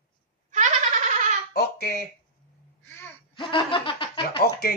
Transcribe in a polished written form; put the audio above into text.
Oke. Ya oke.